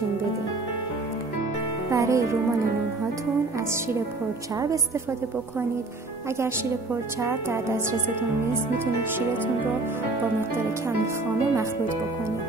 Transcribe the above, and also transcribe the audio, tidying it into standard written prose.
بدین. برای رومال نونهاتون از شیر پرچرب استفاده بکنید. اگر شیر پرچرب در دسترستون نیست، می‌تونید شیرتون رو با مقدار کمی خامه مخلوط بکنید.